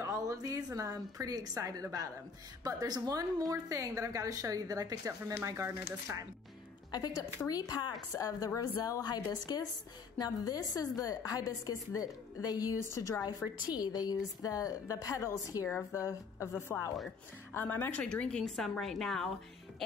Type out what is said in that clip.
All of these, and I'm pretty excited about them. But there's one more thing that I've got to show you that I picked up from MIgardener this time. I picked up 3 packs of the Roselle hibiscus. Now this is the hibiscus that they use to dry for tea. They use the petals here of the flower. I'm actually drinking some right now.